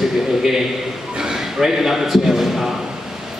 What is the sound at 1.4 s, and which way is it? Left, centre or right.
A man's voice, centre.